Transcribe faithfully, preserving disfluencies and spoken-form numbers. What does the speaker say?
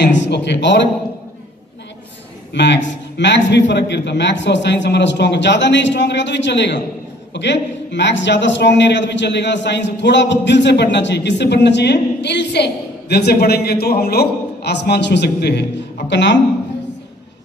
Okay, और maths. Maths भी फर्क गिरता है। मैथ्स और साइंस हमारा स्ट्रॉन्ग, ज्यादा नहीं स्ट्रॉन्ग रहेगा तो भी चलेगा। ओके, मैथ्स ज्यादा स्ट्रॉन्ग नहीं रहेगा तो भी चलेगा। साइंस थोड़ा बहुत दिल से पढ़ना चाहिए। किससे पढ़ना चाहिए? दिल से। दिल से पढ़ेंगे तो हम लोग आसमान छू सकते हैं। आपका नाम?